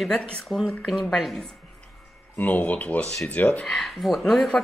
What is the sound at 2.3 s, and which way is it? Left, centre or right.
Speech, left.